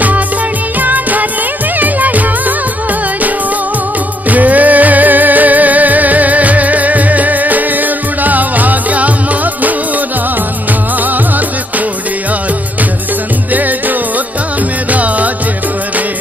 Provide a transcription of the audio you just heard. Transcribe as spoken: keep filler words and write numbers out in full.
તાતણિયા ઘરે વેલા આવજો. હે રૂડા વાગ્યા મધુરા નાદ ખોડિયાર, દર્શન દેજો તમે રાજ પરે.